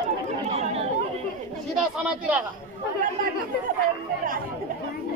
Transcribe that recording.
सिधा समातिराख।